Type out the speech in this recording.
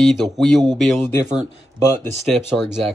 The wheel will be a little different, but the steps are exactly